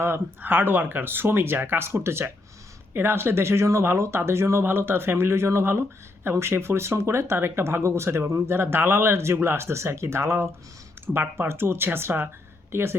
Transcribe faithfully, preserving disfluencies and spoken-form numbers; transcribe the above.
Hard worker, শ্রমিক যারা কাজ করতে চায়, এরা আসলে দেশের জন্য ভালো, তাদের জন্য ভালো, তার ফ্যামিলির জন্য ভালো, এবং সে পরিশ্রম করে তার একটা ভাগ্য গোছাতে পারবে। যারা দালালের যেগুলো আসতেছে আর কি, দালাল, বাটপার, চোর, ছেঁচড়া, ঠিক আছে।